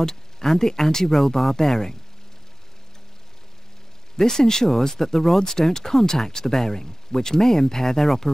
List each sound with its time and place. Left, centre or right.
0.0 s speech: centre
4.2 s speech: centre